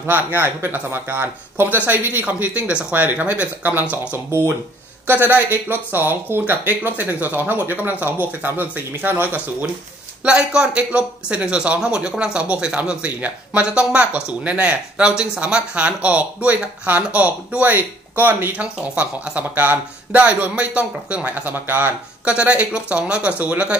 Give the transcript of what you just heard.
พลาดง่ายเพราะเป็นอสมการ ผมจะใช้วิธี completing the square หรือทำให้เป็นกำลังสองสมบูรณ์ ก็จะได้ x ลบ2คูณกับ x ลบเศษ1ส่วน2ทั้งหมดยกกำลัง2บวกเศษ3ส่วน4มีค่าน้อยกว่า0และไอ้ก้อน x ลบเศษ1ส่วน2ทั้งหมดยกกำลัง2บวกเศษ3ส่วน4เนี่ยมันจะต้องมากกว่า0แน่ๆ เราจึงสามารถหารออกด้วยก้อนนี้ทั้งสองฝั่งของอสมการ ได้โดยไม่ต้องกลับเครื่องหมายอสมการ ก็จะได้ x ลบ2น้อยกว่า0แล้วก็